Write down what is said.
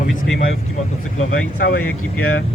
Łowickiej Majówki Motocyklowej i całej ekipie.